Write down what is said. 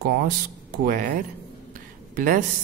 Cos square plus.